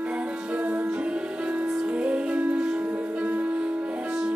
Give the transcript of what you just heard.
That your dreams came true. Yeah, she.